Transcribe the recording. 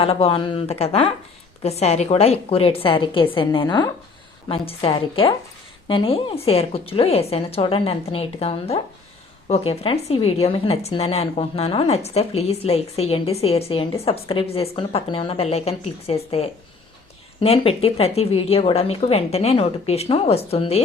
చాలా బాగుంది కదా. శారీ కూడా ఎక్కువ రేట్ శారీకి వేసాను నేను. మంచి శారీకే నేను చీర కుచ్చులు వేసాను. చూడండి ఎంత నీట్గా ఉందో. ఓకే ఫ్రెండ్స్, ఈ వీడియో మీకు నచ్చిందని అనుకుంటున్నాను. నచ్చితే ప్లీజ్ లైక్ చేయండి, షేర్ చేయండి, సబ్స్క్రైబ్ చేసుకుని పక్కనే ఉన్న bell icon click చేస్తే నేను పెట్టి ప్రతి వీడియో కూడా మీకు వెంటనే నోటిఫికేషన్ వస్తుంది.